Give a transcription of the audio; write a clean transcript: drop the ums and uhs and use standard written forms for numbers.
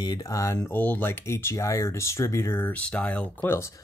On old like HEI or distributor style coils.